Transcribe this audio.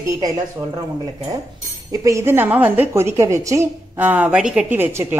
டீட்டெயிலாக சொல்கிறேன் உங்களுக்கு. இப்போ இது நம்ம வந்து கொதிக்க வச்சு வடிகட்டி வச்சுக்கலாம்.